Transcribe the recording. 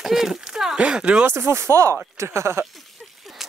Du måste få fart!